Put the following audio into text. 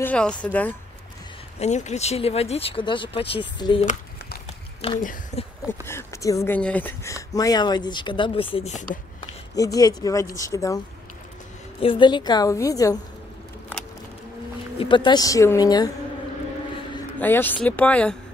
Бежал сюда. Они включили водичку, даже почистили ее. Птиц гоняет. Моя водичка, да, Буся, иди сюда. Иди, я тебе водички дам. Издалека увидел и потащил меня. А я ж слепая.